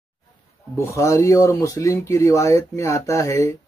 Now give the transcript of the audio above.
बुखारी और मुस्लिम की रिवायत में आता है।